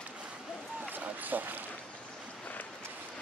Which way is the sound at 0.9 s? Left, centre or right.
Right.